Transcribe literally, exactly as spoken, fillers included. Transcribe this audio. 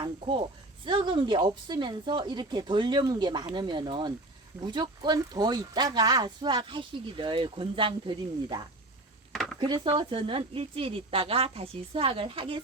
않고 썩은 게 없으면서 이렇게 덜 여문 게 많으면은 무조건 더 있다가 수확하시기를 권장드립니다. 그래서 저는 일주일 있다가 다시 수확을 하겠습니다.